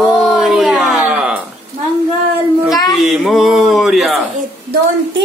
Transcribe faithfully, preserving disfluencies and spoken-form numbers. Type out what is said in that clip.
मोरया. मंगल मूर्ती मोरया. एक, दोन, तीन.